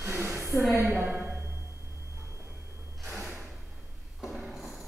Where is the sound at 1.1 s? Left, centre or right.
Right.